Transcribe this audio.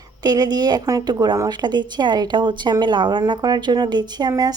তেলে দিয়ে এখন একটু গুঁড়া মশলা দিচ্ছি, আর এটা হচ্ছে আমি লাউ রান্না করার জন্য দিচ্ছি। আমি।